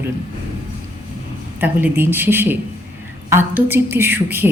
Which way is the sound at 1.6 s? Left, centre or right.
Centre.